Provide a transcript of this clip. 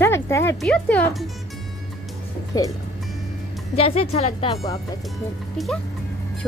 अच्छा लगता है, हैप्पी होते हो आप। खेलो जैसे अच्छा लगता है आपको, आप वैसे खेलो, ठीक है।